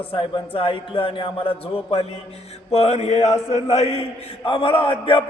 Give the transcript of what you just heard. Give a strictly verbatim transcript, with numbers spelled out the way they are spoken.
साहेबांचं ऐकलं आणि आम्हाला झोप आली, पण हे असं नाही. आम्हाला अद्याप.